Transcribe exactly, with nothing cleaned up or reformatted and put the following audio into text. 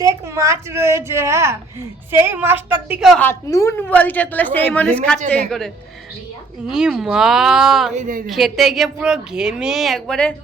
এক মাছ রয়েছে, হ্যাঁ, সেই মাছটার দিকেও হাত, নুন বলছে, তাহলে সেই মানুষ খাচ্ছে এই করে। ই মা, খেতে গিয়ে পুরো ঘেমে একবারে।